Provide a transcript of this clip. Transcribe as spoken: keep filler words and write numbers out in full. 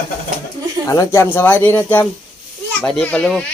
อ่ะน้องแจมสบายดีนะแจม สบายดีปะลูก